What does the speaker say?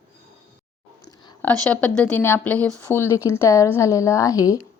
अशा पद्धतीने आपले हे फूल देखील तयार झालेलं आहे.